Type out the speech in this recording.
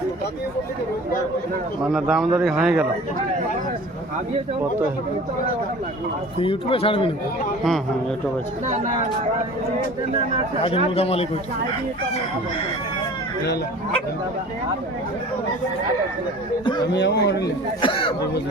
মানে দাম দরি হয়ে গেল। কত? তুই ইউটিউবে ছাড়বি না? হুম, ইউটিউবে আছে। আজ মুরগা মালিক হইছে। আমি।